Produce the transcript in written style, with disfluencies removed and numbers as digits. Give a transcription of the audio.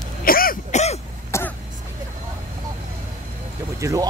Cobaជ្រក់។